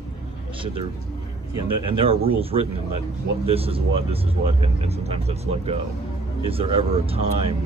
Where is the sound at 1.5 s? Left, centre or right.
Centre.